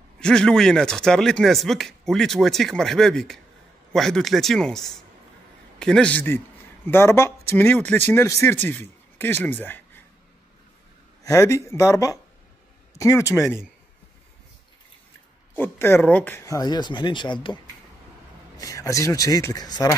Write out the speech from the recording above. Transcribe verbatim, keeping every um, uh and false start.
جوج لوينات، اختار اللي تناسبك واللي تواتيك، مرحبا بك. واحد وثلاثين ونص. كاين الجديد ضاربه ثمانية وثلاثين ألف certifié، كاينش المزاح. هادي ضاربه اثنين وثمانين. والطيروك ها هي، اسمح لي نشعل الضو. عرفتي شنو تشهيت لك صراحة؟